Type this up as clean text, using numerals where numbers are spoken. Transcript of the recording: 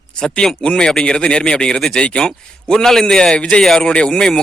சத்தியம், உண்மை அப்படிங்கிறது, நேர்மை அப்படிங்கிறது ஜெயிக்கும். ஒரு நாள் இந்த விஜய் அவர்களுடைய உண்மை.